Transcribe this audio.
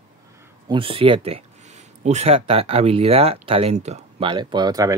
Un 7. Usa habilidad, talento. Vale, pues otra vez.